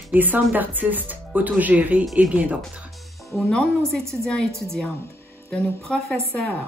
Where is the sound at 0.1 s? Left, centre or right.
Right.